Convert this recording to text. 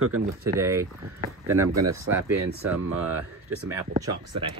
Cooking with today. Then I'm gonna slap in some just some apple chunks that I